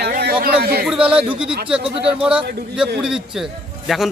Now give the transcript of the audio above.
কখনো দুপুর বেলায় ঢুকিয়ে দিচ্ছে কোভিডের মরা দিয়ে পুড়িয়ে দিচ্ছে। এখন।